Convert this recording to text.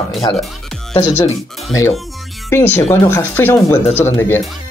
一下的，但是这里没有，并且观众还非常稳的坐在那边。